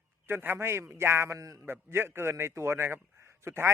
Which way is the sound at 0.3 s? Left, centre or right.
Right.